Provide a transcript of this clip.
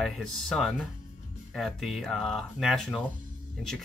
His son at the National in Chicago.